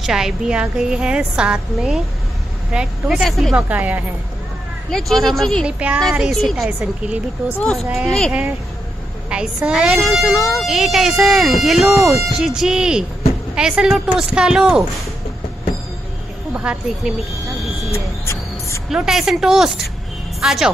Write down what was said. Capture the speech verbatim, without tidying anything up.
चाय भी आ गई है, साथ में ब्रेड टोस्ट भी मंगाया है। और हम अपने प्यारे से टाइसन के लिए भी टोस्ट मंगाया है। टाइसन सुनो, ए टाइसन ये लो चीजी, टाइसन लो टोस्ट खा लो। देखो बाहर देखने में कितना बिजी है। लो टाइसन टोस्ट, आ जाओ।